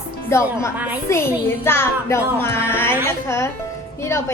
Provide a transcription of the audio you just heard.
ดอกไม้สีจากดอกไม้นะคะ ที่เราไป